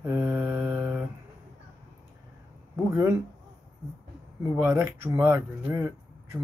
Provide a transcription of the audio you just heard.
Bugün mübarek Cuma günü.